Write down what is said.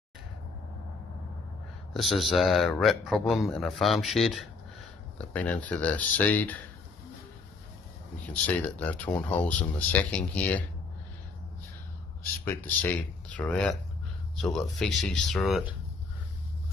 This is a rat problem in a farm shed. They've been into the seed. You can see that they've torn holes in the sacking here. Spread the seed throughout. It's all got feces through it.